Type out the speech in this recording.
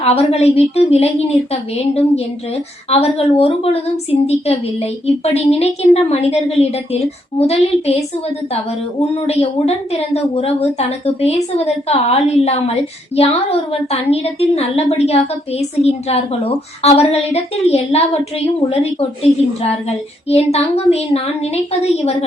அவர்களை விட்டு விலகி நிற்க வேண்டும் என்று அவர்கள் ஒருபொழுதும் சிந்திக்கவில்லை. இப்படி நினைக்கின்ற மனிதர்களிடத்தில் முதலில் பேசுவது தவறு. உன்னுடைய உடன் பிறந்த உறவு தனக்கு பேசுவதற்கு ஆள் இல்லாமல் யார் ஒருவர் தன்னிடத்தில் நல்லபடியாக பேசுகின்றார்களோ அவர்களிடத்தில் எல்லாவற்றையும் உளறி கொட்டுகின்றார்கள். என் தங்கமே, நான் நினைப்பது இவர்கள்.